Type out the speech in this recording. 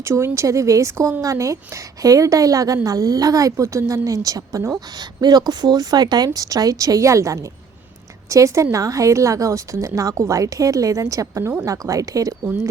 చూపించేది వేసుకోగానే hair dye లాగా నల్లగా అయిపోతుందని నేను చెప్పను. మీరు ఒక 4-5 టైమ్స్ ట్రై చేయాలి. దాన్ని చేస్తే నా హెయిర్ లాగా వస్తుంది. నాకు వైట్ హెయిర్ లేదని చెప్పను, నాకు వైట్ హెయిర్ ఉంది.